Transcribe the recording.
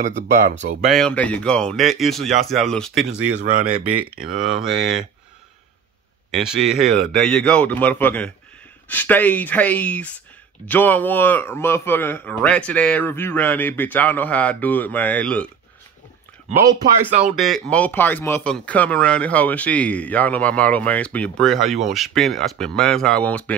At the bottom. So bam, there you go on that issue. Y'all see how the little stitches is around that bit. You know what I'm saying? And shit, hell, there you go. The motherfucking Stage Haze Jordan 1 motherfucking ratchet ass review around that bitch. I don't know how I do it, man. Hey, look. More pipes on deck. More pipes motherfucking coming around that hoe and shit. Y'all know my motto, man. Spend your bread how you want to spend it. I spend mine how I want to spend.